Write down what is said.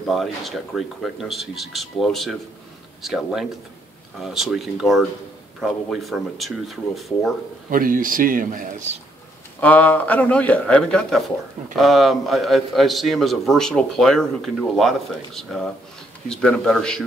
Body. He's got great quickness. He's explosive. He's got length, so he can guard probably from a 2 through a 4. What do you see him as? I don't know yet. I haven't got that far. Okay. I see him as a versatile player who can do a lot of things. He's been a better shooter.